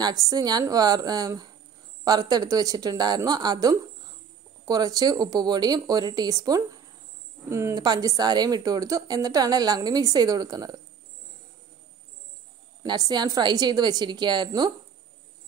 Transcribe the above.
Nuts ഞാൻ വറുത്തെടുത്ത് വെച്ചിട്ടുണ്ടായിരുന്നു. അതും കുറച്ച് ഉപ്പുപൊടിയും 1 ടീസ്പൂൺ പഞ്ചസാരയും ഇട്ട് കൊടുത്തു. എന്നിട്ടാണ് എല്ലാം കൂടി മിക്സ് ചെയ്ത് കൊടുക്കുന്നത്. നട്ട്സ് ഞാൻ ഫ്രൈ ചെയ്ത് വെച്ചിരിക്കുകയായിരുന്നു.